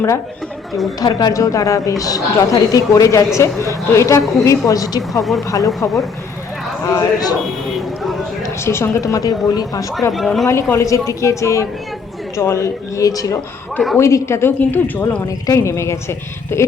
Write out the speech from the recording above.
আমরা যে উদ্ধার কার্যও তারা বেশ যথারীতি করে যাচ্ছে। তো এটা খুবই পজিটিভ খবর, ভালো খবর। আর সেই সঙ্গে তোমাদের বলি, পাঁশকুড়া বনমালী কলেজের দিকে যে জল গিয়েছিল, তো ওই দিকটাতেও কিন্তু জল অনেকটাই নেমে গেছে। তো।